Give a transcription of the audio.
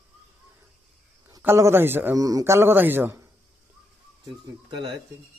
কাৰ লগত আহিছ? কাৰ লগত আহিছ?